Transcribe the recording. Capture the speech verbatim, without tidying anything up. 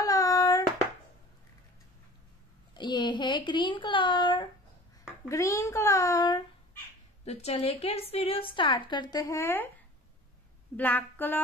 Colour, ये है green colour, green colour. तो चलिए kids, video start करते हैं। Black colour.